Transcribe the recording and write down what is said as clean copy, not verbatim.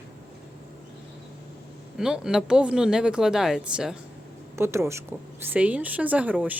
Ну, наповну не викладається. Потрошку. Все інше за гроші.